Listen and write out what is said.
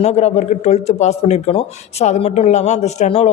ஸ்டெனோகிராஃபருக்கு 12th pass பண்ணியிருக்கணும். So அது மட்டும் இல்லாமல் அந்த ஸ்டெனோவில்.